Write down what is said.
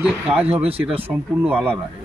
যে কাজ হবে সেটা সম্পূর্ণ আলাদা।